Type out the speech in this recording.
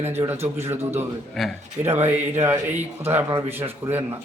যে ওটা 24 লিটার দুধ হবে। হ্যাঁ। এটা ভাই, এটা এই কথা আপনারা বিশ্বাস করেন না।